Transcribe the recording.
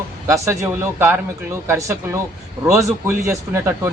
కష్టజీవులు, కార్మికులు, కర్షకులు, రోజు కూలీ చేసుకునేటటువంటి.